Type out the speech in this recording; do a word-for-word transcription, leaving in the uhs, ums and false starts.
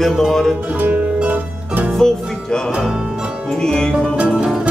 A morte vou ficar comigo.